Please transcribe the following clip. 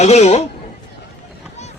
ಮಗಳು.